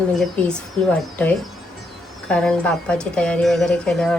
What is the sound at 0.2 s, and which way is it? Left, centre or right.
Speech, centre.